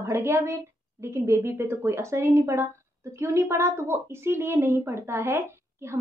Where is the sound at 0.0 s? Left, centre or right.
Right.